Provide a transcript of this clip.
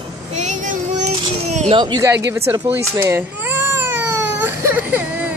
Nope, you gotta give it to the policeman.